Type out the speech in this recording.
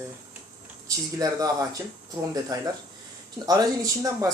Çizgiler daha hakim. Krom detaylar. Şimdi aracın içinden bahsedelim.